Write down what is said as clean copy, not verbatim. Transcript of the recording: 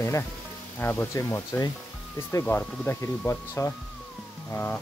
होइन। अब चाहिँ म चाहिँ त्यस्तै घर पुग्दाखेरि बज्छ।